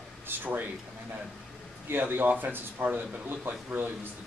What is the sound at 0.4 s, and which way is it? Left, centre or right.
Speech, right.